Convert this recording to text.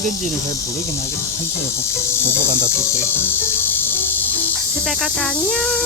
건지는 잘 모르긴 하겠다. 천천히 볼게. 저보다 놔둘게요. 집에 가자, 안녕.